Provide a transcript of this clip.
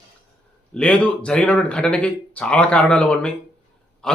లేదు, జరిగినటువంటి ఘటనకి చాలా కారణాలు ఉన్నాయి.